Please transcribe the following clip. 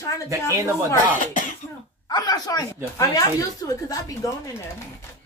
The end of a dock. I'm not showing. I mean, I'm used to it because I be going in there.